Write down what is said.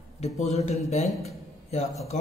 Deposit in bank या।